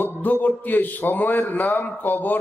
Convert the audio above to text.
মধ্যবর্তী এই সময়ের নাম কবর।